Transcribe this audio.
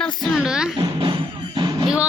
వస్తుండు. ఇగో.